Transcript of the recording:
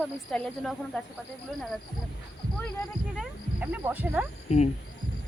আমি স্টাইলের জন্য এখন গাছের পাতাগুলো নাড়াচ্ছিলাম। ওই জায়গাটা কি রে, এমনি বসে না? হুম।